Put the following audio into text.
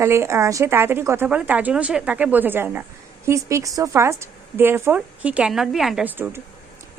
তাহলে সে তাড়াতাড়ি কথা বলে, তার জন্য সে তাকে বোঝা যায় না। He speaks so fast, therefore he can not be understood.